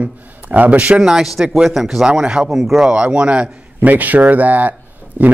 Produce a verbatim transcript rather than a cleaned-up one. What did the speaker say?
Uh, but shouldn't I stick with him? 'Cause I wanna help him grow. I wanna make sure that, you